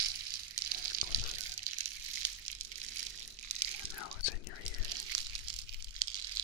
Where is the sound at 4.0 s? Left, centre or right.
Left.